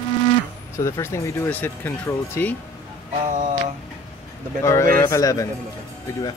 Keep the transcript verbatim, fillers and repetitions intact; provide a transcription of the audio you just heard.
So the first thing we do is hit Control T. Uh, the better way is Or, or F eleven. F eleven. We do F.